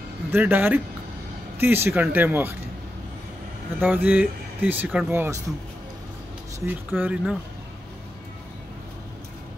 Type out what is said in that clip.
د ډایرکټ 30 سیکنډ ټایم واخلي. دا دې 30 سیکنډ واغستو، صحیح ښکاري نه؟